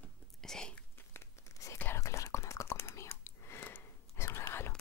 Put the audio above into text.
Sí, sí, claro que lo reconozco como mío. Es un regalo.